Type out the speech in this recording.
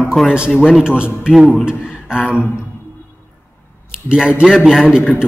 Currency, when it was built, the idea behind the crypto.